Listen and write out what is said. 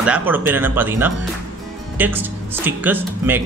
அந்த ஆப்போட பேர் என்ன பார்த்தீங்கன்னா text stickers maker.